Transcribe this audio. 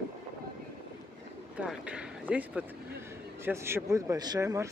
Так, здесь вот сейчас еще будет большая морская.